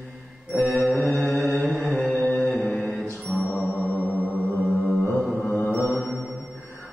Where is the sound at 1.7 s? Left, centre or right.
Right.